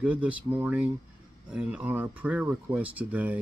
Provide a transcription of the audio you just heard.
Good this morning, and on our prayer request today.